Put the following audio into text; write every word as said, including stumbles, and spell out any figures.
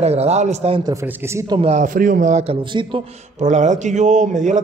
Agradable, estaba entre fresquecito, me daba frío, me daba calorcito, pero la verdad que yo me di a la